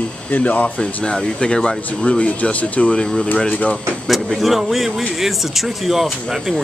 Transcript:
In the offense now, do you think everybody's really adjusted to it and really ready to go make a big run? You know, it's a tricky offense. I think we're